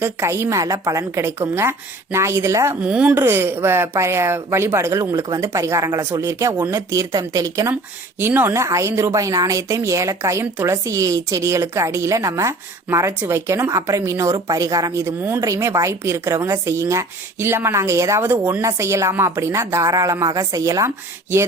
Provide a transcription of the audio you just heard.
கை மேல பலன் கிடைக்குங்க. நான் இதுல 3 வழிபாடுகள் உங்களுக்கு வந்து பரிகாரங்களை சொல்லியிருக்கேன். ஒன்று தீர்த்தம் தெளிக்கணும், இன்னொன்று 5 ரூபாய் நாணயத்தையும் ஏலக்காயும் துளசி செடிகளுக்கு அடியில நம்ம மறைச்சு வைக்கணும். அப்புறம் இன்னொரு பரிகாரம். இது மூன்றையுமே வாய்ப்பு இருக்கிறவங்க செய்யுங்க. இல்லம்மா நாங்க ஏதாவது ஒன்றை செய்யலாமா அப்படின்னா தாராளமாக செய்யலாம்.